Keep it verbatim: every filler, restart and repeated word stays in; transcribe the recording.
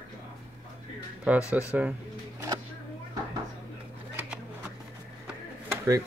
Processor. Great.